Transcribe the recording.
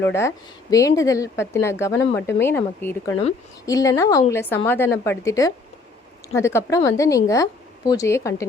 வேண்டுதல் பற்றின கவனம் மட்டுமே நமக்கு இருக்கணும். இல்லைன்னா அவங்கள சமாதானப்படுத்திட்டு அதுக்கப்புறம் வந்து நீங்கள் பூஜையை கண்டினியூ.